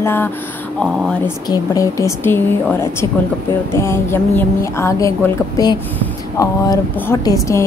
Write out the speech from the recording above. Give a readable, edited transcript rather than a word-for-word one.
और इसके बड़े टेस्टी और अच्छे गोलगप्पे होते हैं। यम्मी यम्मी आ गए गोलगप्पे और बहुत टेस्टी हैं।